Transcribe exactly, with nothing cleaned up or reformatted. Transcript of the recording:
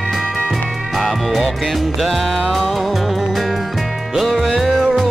I'm walking down the railroad.